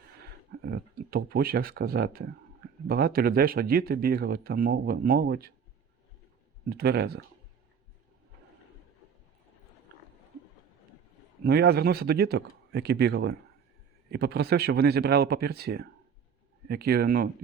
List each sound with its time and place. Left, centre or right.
0.6 s speech: right
6.7 s speech: right
11.4 s speech: right